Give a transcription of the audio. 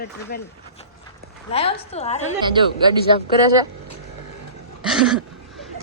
જો ગાડી સાફ કરે છે.